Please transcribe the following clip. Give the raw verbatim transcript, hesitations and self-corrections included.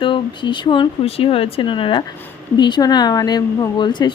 তো ভীষণ খুশি হয়েছেন ওনারা, ভীষণ মানে বলছে।